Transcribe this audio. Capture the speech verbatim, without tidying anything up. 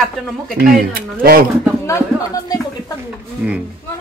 Đặt cho nó một cái tên là nó lên một tầng mới nó, nó, nó lên một cái tầng. Ừ.